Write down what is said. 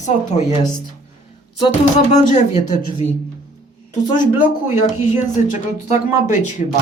Co to jest? Co to za badziewie te drzwi? Tu coś blokuje, jakiś języczek, ale to tak ma być chyba.